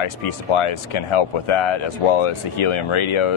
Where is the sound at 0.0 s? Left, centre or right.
Left.